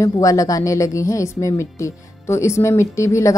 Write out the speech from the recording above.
बुआ लगाने लगी हैं इसमें मिट्टी, तो इसमें मिट्टी भी लगा।